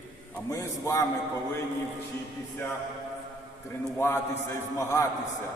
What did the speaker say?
А ми з вами повинні вчитися, тренуватися і змагатися.